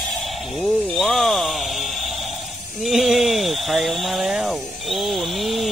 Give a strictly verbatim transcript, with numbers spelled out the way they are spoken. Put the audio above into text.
โอ้ว้าว นี่ไข่ออกมาแล้ว โอ้นี่